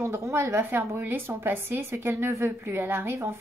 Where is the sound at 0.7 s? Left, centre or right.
Right.